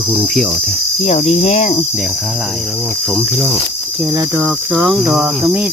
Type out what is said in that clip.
หุ่นเพียวแท้ เที่ยวดีแห้ง แดงขาลายแล้วงอกสมพี่น้อง เจละดอกสองดอกก็มี